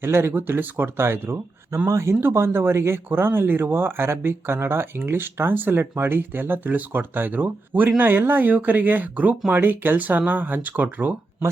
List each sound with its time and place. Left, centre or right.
0.0 s speech: right